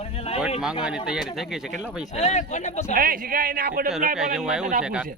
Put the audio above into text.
ખોટ માંગવાની તૈયારી થઈ ગઈ છે. કેટલા પૈસા? 70 રૂપિયા જેવું આવ્યું છે કાક.